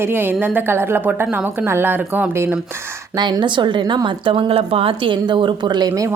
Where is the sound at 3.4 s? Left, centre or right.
Right.